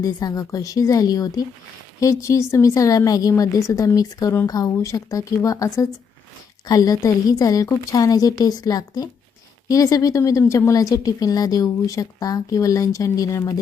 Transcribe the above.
सांगा कशी झाली होती. हे चीज तुम्ही सगळ्या मॅगीमध्ये सुद्धा मिक्स करून खाऊ शकता किंवा असंच खाल्लं तरीही चालेल. खूप छान याची टेस्ट लागते. ही रेसिपी तुम्ही तुमच्या मुलाच्या टिफिनला देऊ शकता किंवा लंच अँड डिनरमध्ये.